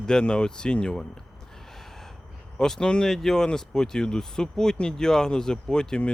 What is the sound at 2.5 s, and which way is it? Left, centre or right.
Speech, centre.